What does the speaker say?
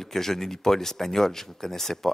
Que je ne lis pas l'espagnol, je ne connaissais pas.